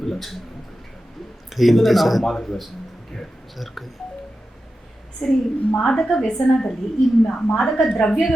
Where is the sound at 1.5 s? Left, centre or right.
Centre.